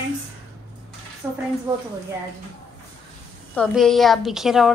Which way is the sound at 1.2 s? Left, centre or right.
Centre.